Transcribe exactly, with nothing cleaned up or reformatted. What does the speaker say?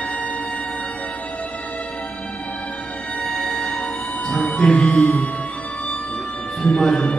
장대비 비 맞은.